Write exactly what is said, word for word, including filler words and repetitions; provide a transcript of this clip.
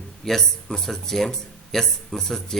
Yes, Missus James. Yes, Missus.